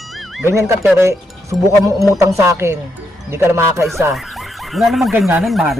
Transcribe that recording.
Ganyan ka, Tere. Subukan mong umutang sa akin. Hindi ka na makakaisa. Wala namang ganyanan, Mare.